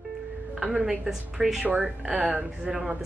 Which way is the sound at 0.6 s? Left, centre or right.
Centre.